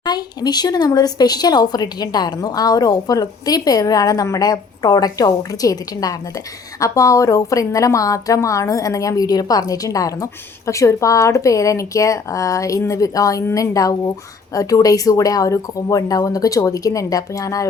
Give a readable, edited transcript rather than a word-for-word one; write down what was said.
Hi, വിഷുവിന് നമ്മളൊരു special offer ഇട്ടിട്ടുണ്ടായിരുന്നു. ആ ഒരു ഓഫറിൽ ഒത്തിരി പേരാണ് നമ്മുടെ പ്രോഡക്റ്റ് ഓർഡർ ചെയ്തിട്ടുണ്ടായിരുന്നത്. അപ്പോൾ ആ ഒരു ഓഫർ ഇന്നലെ മാത്രമാണ് എന്ന് ഞാൻ വീഡിയോയിൽ പറഞ്ഞിട്ടുണ്ടായിരുന്നു. പക്ഷേ ഒരുപാട് പേരെനിക്ക് ഇന്നുണ്ടാവുമോ, 2 ഡേയ്സ് കൂടെ ആ ഒരു കോംബോ ഉണ്ടാവുമോ എന്നൊക്കെ ചോദിക്കുന്നുണ്ട്. അപ്പോൾ ഞാൻ ആ